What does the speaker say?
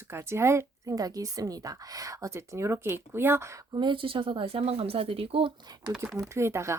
까지 할 생각이 있습니다. 어쨌든 이렇게 있고요. 구매해주셔서 다시 한번 감사드리고 여기 봉투에다가.